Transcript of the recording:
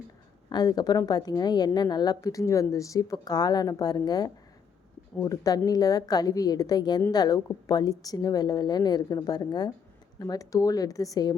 அதுக்கப்புறம் பார்த்திங்கன்னா எண்ணெய் நல்லா பிரிஞ்சு வந்துருச்சு. இப்போ காளானை பாருங்கள், ஒரு தண்ணியில் தான் கழுவி எடுத்தால் எந்த அளவுக்கு பளிச்சுன்னு வெள்ளை வெள்ளைன்னு இருக்குன்னு பாருங்கள். இந்த மாதிரி தோல் எடுத்து செய்யும்.